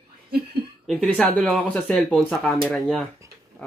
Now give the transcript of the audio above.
Interesado lang ako sa cellphone, sa camera niya.